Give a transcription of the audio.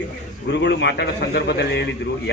ಗುರುಗಳು ಮಾತಾಡೋ ಸಂದರ್ಭದಲ್ಲಿ ಹೇಳಿದರು.